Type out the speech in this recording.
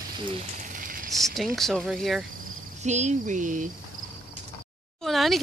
Stinks over here. Siri. Going on, you